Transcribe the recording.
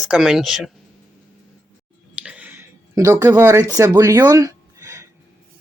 Менше. Доки вариться бульйон,